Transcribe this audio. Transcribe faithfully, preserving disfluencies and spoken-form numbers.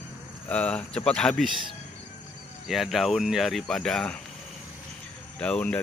uh, cepat habis ya daun daripada daun dari.